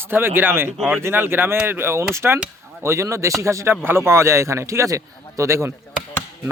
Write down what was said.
আসতে হবে গ্রামে, অরিজিনাল গ্রামের অনুষ্ঠান, ওই জন্য দেশি খাসিটা ভালো পাওয়া যায় এখানে, ঠিক আছে? তো দেখুন।